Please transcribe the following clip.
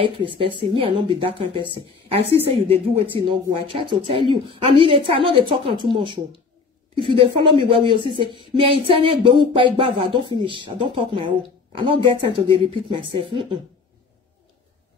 Craze person. Me, I not be that kind of person. I see say you dey do wetin no go. I try to tell you. And in the time, I no dey talk am too much. Oh. If you dey follow me well, you see say me I intend I don't finish. I don't talk my own. I don't get time to dey repeat myself.